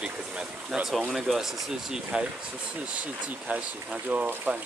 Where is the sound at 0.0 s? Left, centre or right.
Centre.